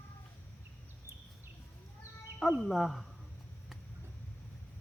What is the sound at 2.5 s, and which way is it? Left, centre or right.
Speech, centre.